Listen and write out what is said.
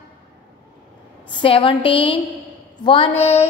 17 1 8.